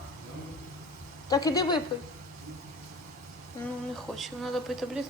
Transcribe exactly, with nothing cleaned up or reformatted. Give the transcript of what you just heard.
Так іди випий. Ну, не хочу, надо пити таблетки.